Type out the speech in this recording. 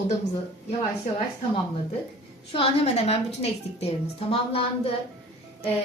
Odamızı yavaş yavaş tamamladık. Şu an hemen hemen bütün eksiklerimiz tamamlandı.